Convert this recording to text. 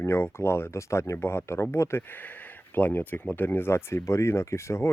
В нього вклали достатньо багато роботи в плані цих модернізацій борінок і всього.